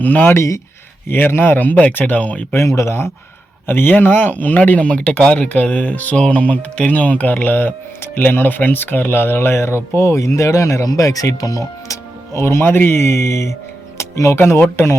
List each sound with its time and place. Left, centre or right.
0.0 s speech: left
0.3 s speech: left
1.0 s speech: left
2.5 s speech: left
12.3 s speech: left
14.3 s speech: left